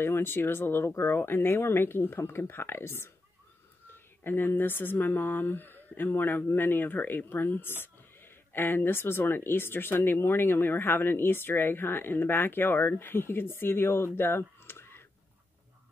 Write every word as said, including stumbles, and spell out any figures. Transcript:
When she was a little girl, and they were making pumpkin pies. And then this is my mom in one of many of her aprons. And this was on an Easter Sunday morning, and we were having an Easter egg hunt in the backyard. You can see the old uh,